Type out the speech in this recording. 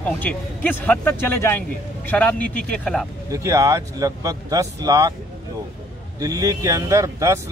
पहुंचे, किस हद तक चले जाएंगे शराब नीति के खिलाफ? देखिए, आज लगभग 10 लाख लोग दिल्ली के अंदर 10